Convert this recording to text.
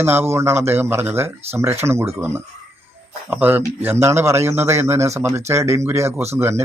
നാവ് കൊണ്ടാണ് അദ്ദേഹം പറഞ്ഞത് സംരക്ഷണം കൊടുക്കുമെന്ന്. അപ്പോൾ എന്താണ് പറയുന്നത് എന്നതിനെ സംബന്ധിച്ച് ഡീൻ കുര്യാക്കോസ് തന്നെ.